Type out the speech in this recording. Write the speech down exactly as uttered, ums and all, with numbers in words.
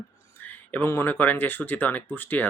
এবং মনে করেন যে সুজিতে অনেক পুষ্টি।